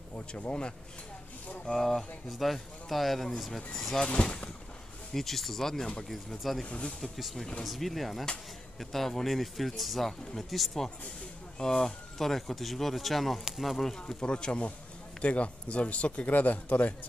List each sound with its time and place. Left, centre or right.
0.3 s speech: left
1.7 s speech: centre
4.0 s speech: left
5.1 s speech: centre
6.6 s speech: left
7.0 s speech: centre
11.5 s speech: centre
13.9 s speech: left
16.3 s speech: left